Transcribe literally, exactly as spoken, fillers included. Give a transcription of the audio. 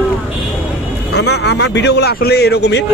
আমার আমার ভিডিওগুলো আসলে এরকমই।